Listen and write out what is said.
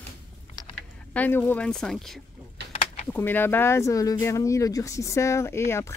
1,25 €. Donc on met la base, le vernis, le durcisseur et après.